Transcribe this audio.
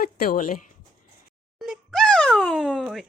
তো বলে। কই?